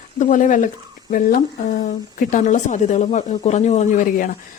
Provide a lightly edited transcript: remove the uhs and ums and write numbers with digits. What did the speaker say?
അതുപോലെ വെള്ളം കിട്ടാനുള്ള സാധ്യതകളും കുറഞ്ഞു കുറഞ്ഞു വരികയാണ്.